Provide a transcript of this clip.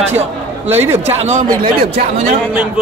Triệu. Lấy điểm chạm thôi, mình lấy điểm chạm thôi nhá. Mình.